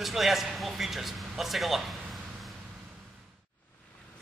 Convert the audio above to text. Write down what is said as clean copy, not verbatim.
This really has some cool features. Let's take a look.